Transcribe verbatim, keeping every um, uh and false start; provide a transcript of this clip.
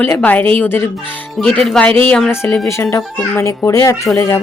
বলে বাইরেই ওদের গেটের বাইরেই আমরা সেলিব্রেশনটা মানে করে আর চলে যাব।